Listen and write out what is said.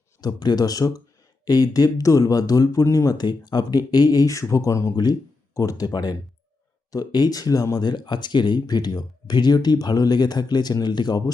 তো প্রিয় দর্শক, এই দেবদোল বা দোল পূর্ণিমাতে আপনি এই এই শুভ কর্মগুলি করতে পারেন। তো এই ছিল আমাদের আজকের এই ভিডিও। ভিডিওটি ভালো লেগে থাকলে চ্যানেলটিকে অবশ্যই।